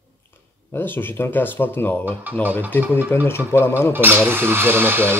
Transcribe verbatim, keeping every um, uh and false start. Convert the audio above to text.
Adesso è uscito anche Asphalt nove, nove, il tempo di prenderci un po' la mano, poi magari utilizzeremo quello.